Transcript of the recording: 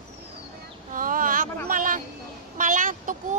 Oh, aku malah tuku.